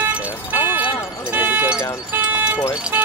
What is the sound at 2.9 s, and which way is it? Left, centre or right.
Speech, right.